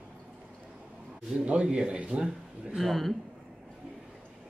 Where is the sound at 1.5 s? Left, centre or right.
Right.